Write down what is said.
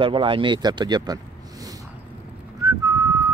Valahány métert a gyöpön.